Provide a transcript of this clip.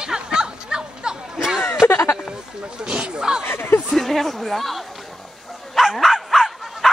Elle s'énerve là. Hein?